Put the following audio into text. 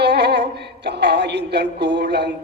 தாயின் தன் குழந்தை.